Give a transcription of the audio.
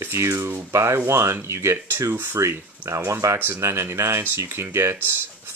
If you buy one, you get two free. Now, one box is $9.99, so you can get